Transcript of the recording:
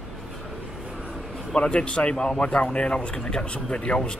But I did say while I were down here I was going to get some videos.